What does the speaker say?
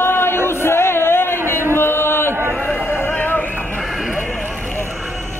Hüseyin'im vay.